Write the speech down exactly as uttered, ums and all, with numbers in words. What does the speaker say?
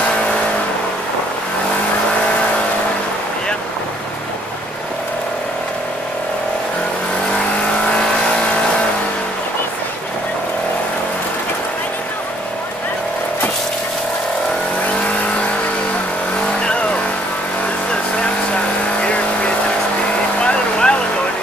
Yep. No, this is a Samsung Gear three sixty. He bought it a while ago and